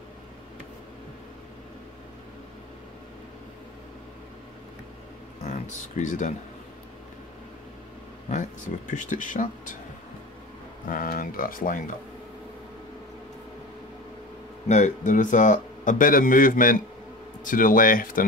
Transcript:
And squeeze it in. Right, so we've pushed it shut and that's lined up. Now there is a bit of movement to the left and